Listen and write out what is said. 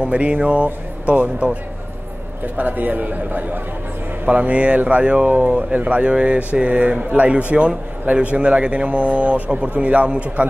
Merino, todos, en todos. ¿Qué es para ti el Rayo aquí? Para mí el Rayo es la ilusión de la que tenemos oportunidad muchos.